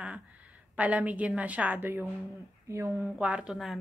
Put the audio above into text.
Palamigin masyado yung kwarto namin.